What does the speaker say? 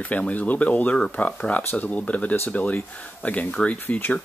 Your family is a little bit older or perhaps has a little bit of a disability. Again, great feature.